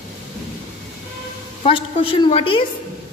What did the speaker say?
First question, what is?